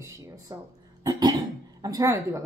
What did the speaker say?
This year. So I'm trying to do a